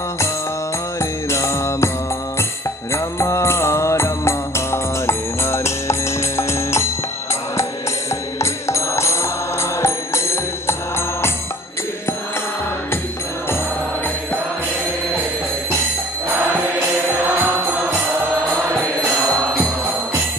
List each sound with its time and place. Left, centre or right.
0.9 s music: left
2.9 s music: left
8.4 s music: left